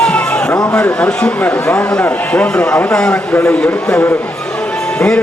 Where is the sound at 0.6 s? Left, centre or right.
Left.